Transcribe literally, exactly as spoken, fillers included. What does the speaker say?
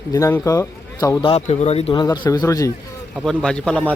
दिनांक चौदा फेब्रुवारी दोन हजार सव्वीस रोजी आपण भाजीपाला.